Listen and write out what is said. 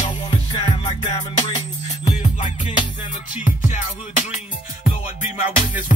I wanna shine like diamond rings, live like kings and achieve childhood dreams. Lord, be my witness.